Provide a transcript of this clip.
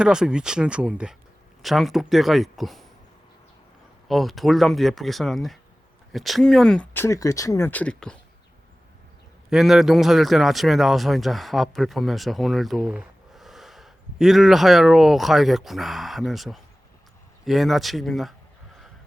라서 위치는 좋은데 장독대가 있고 돌담도 예쁘게 써놨네. 측면 출입구에 측면 출입구. 옛날에 농사 질 때는 아침에 나와서 이제 앞을 보면서 오늘도 일을 하러 가야겠구나 하면서 예나 지금이나.